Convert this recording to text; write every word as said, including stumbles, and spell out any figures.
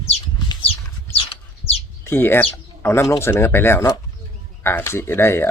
ที่แอดเอานำลงเสนอไปแล้วเนาะ อาจจะได้